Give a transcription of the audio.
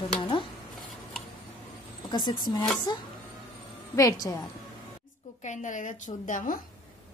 ఒక 6 minutes wait చేయాలి. Cook అయిందా లేదా చూద్దాము.